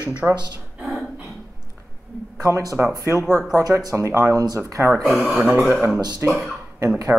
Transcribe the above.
Trust. Comics about fieldwork projects on the islands of Carriacou, Grenada, and Mustique in the